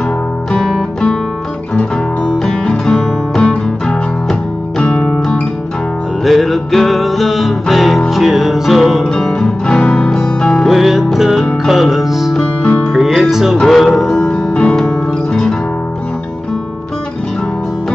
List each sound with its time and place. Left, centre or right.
2.3 s music: centre
6.2 s music: centre
9.3 s music: centre
10.7 s music: centre
14.1 s music: centre